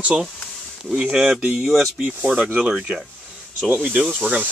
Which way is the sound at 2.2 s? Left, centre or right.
Right.